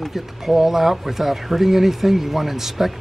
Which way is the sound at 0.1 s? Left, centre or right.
Centre.